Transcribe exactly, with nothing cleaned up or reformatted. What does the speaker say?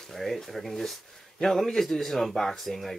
Alright, if I can just, you know, let me just do this in unboxing, like.